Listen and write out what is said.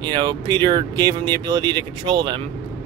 Peter gave him the ability to control them.